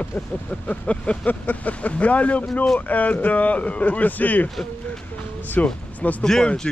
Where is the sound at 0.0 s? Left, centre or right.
Left.